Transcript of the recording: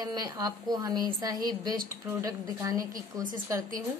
मैं आपको हमेशा ही बेस्ट प्रोडक्ट दिखाने की कोशिश करती हूँ।